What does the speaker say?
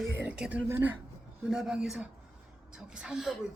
이렇게 들면은 누나방에서 저기 산도 보이고.